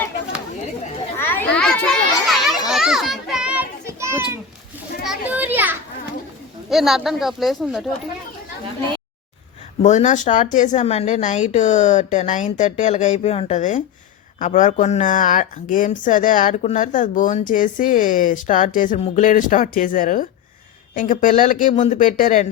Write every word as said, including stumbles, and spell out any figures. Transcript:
ఆ, కూర్చో కూర్చో. ఏ నడ్డానికి ఆ ప్లేస్ ఉంది అటు అటు. భోజనం స్టార్ట్ చేసామండి. Night nine thirty అలాగ అయిపోయి ఉంటుంది. అప్పటి వరకు కొన్ని గేమ్స్ అదే ఆడుకున్నారు. తర్వాత భోజనం చేసి స్టార్ట్ చేశారు, ముగ్గులేయడం స్టార్ట్ చేశారు. ఇంకా పిల్లలకి ముందు పెట్టారండి.